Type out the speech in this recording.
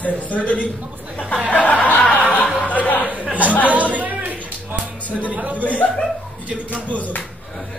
Sorry tadi. Sorry tadi. You can be comfortable also.